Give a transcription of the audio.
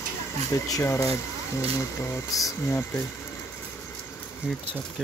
बेचारा दोनों डॉग्स यहाँ पे ईंट छत के।